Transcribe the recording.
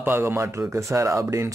ஆக மாட்டிருக்கு சார் அப்படின்னு.